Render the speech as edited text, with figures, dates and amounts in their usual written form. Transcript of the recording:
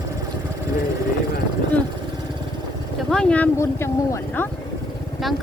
นี่นี่ว่า เฉพาะยามบุญจังม่วนเนาะ ดัง